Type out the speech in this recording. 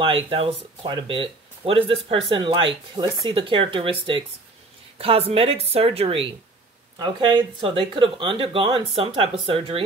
Like? That was quite a bit. What is this person like? Let's see the characteristics. Cosmetic surgery. Okay, so they could have undergone some type of surgery.